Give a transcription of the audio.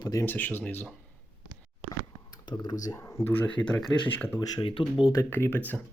Подивимося, що знизу. Так, друзі, дуже хитра кришечка, тому що і тут болтик кріпиться.